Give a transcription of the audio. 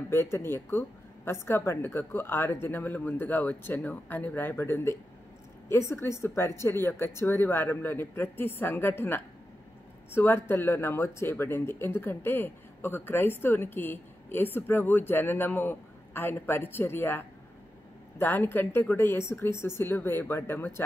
బేతనియకు పస్కా పండుగకు 6 దినములు ముందుగా వచ్చెను అని వ్రాయబడింది. యేసుక్రీస్తు పరిచర్య యొక్క చివరి వారంలోని ప్రతి సంఘటన సువార్తల్లో నమోదు చేయబడింది. ఎందుకంటే ఒక క్రైస్తవునికి యేసుప్రభు జననము, ఆయన పరిచర్య, దానికంటే కూడా యేసుక్రీస్తు సిలువ వేయబడ్డము.